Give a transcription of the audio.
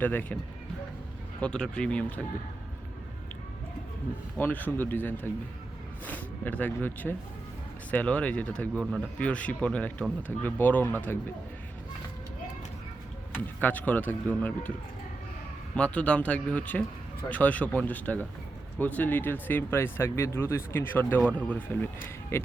এটা দেখেন কতটা প্রিমিয়াম থাকবে, অনেক সুন্দর ডিজাইন থাকবে। এটা থাকবে হচ্ছে সালোয়ার, এই যেটা থাকবে ওড়নাটা পিওর শিফনের একটা ওড়না থাকবে, বড় ওড়না থাকবে, কাজ করা থাকবে ওড়নার ভিতরে। মাত্র দাম থাকবে হচ্ছে 650 টাকা। Wholesale retail same price থাকবে। দ্রুত স্ক্রিনশট দিয়ে অর্ডার করে ফেলবেন। এটা।